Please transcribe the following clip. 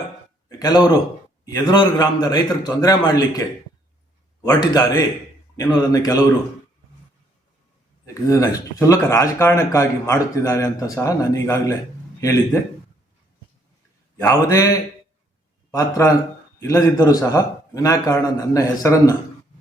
ಕೆಲವರು ಎದುರೂರು ಗ್ರಾಮದ ರೈತರಿಗೆ ತೊಂದರೆ ಮಾಡಲಿಕ್ಕೆ ಹೊರಟಿದ್ದಾರೆ ಎನ್ನುವುದನ್ನು ಕೆಲವರು ಇದನ್ನು ಕ್ಷುಲ್ಲಕ ರಾಜಕಾರಣಕ್ಕಾಗಿ ಮಾಡುತ್ತಿದ್ದಾರೆ ಅಂತ ಸಹ ನಾನೀಗಾಗಲೇ ಹೇಳಿದ್ದೆ. ಯಾವುದೇ ಪಾತ್ರ ಇಲ್ಲದಿದ್ದರೂ ಸಹ ವಿನಾಕಾರಣ ನನ್ನ ಹೆಸರನ್ನು.